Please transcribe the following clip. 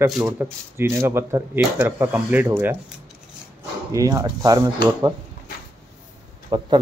Floor तक जीने का पत्थर एक तरफ का कंप्लीट हो गया। ये यहाँ 18वें फ्लोर पर पत्थर।